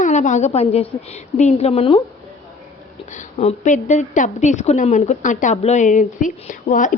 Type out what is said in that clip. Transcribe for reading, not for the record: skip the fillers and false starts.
చాలా బాగా పనిచేస్తుంది. దీంట్లో మనము పెద్ద టబ్ తీసుకున్నాం అనుకో, ఆ టబ్లో వేసి.